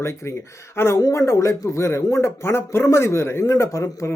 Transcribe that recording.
உழைக்கிறீங்க. ஆனால் உங்கள்ட உழைப்பு வேறு, உங்கள்ட பண பெறுமதி வேறு, எங்கண்ட.